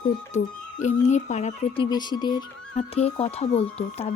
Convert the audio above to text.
করতো, এমনি পাড়া প্রতিবেশীদের সাথে কথা বলতো।